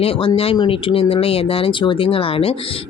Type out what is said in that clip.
ഒന്നാം യൂണിറ്റിൽ നിന്നുള്ള ഏതാനും ചോദ്യങ്ങളാണ്.